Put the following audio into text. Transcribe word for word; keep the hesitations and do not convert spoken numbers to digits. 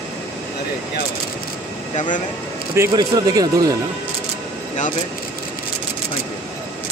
अरे क्या बात है। कैमरा में अभी एक बार इस तरफ देखिए ना, दोनों है ना। यहाँ पे। Thank you.